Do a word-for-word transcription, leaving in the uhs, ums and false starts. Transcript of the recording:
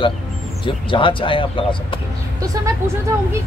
जहाँ चाहे आप लगा सकते हैं। तो सर मैं पूछना चाहूँगी।